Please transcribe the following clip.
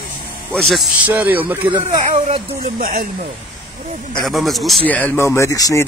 واش جات في الشارع وما كاين؟ راه الدولة ما علموهم. دابا ما تقولش لي علمهم هذيك شنو.